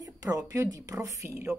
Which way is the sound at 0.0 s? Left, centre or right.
Right.